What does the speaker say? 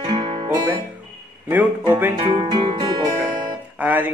Open, mute, open, 2 2 2, open. And I think.